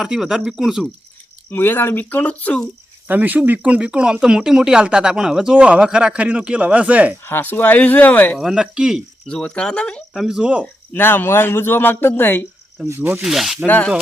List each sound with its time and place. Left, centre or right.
0.0 s speech: centre
1.5 s speech: left
3.1 s speech: right
7.3 s speech: left
8.5 s speech: centre
9.2 s speech: centre
10.2 s speech: centre
10.9 s speech: left
13.0 s speech: right
13.2 s speech: centre